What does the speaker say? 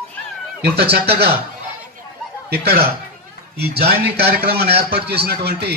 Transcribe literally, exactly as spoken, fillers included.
ఇంత చక్కగా ఇక్కడ ఈ జాయినింగ్ కార్యక్రమాన్ని ఏర్పాటు చేసినటువంటి.